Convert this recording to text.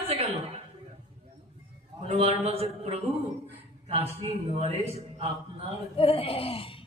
কেন? হনুমান বলছে, প্রভু কাশী নরেশ আপনার।